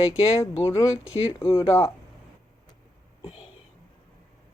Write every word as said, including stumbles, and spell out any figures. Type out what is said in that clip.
물을 길으라.